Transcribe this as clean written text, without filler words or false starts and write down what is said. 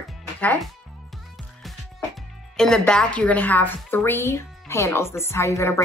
Okay? In the back, you're gonna have three panels. This is how you're gonna break